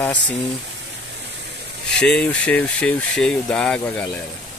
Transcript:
Assim, cheio, cheio, cheio, cheio d'água, galera.